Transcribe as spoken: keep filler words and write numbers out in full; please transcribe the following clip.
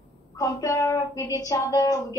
Compare with each other. We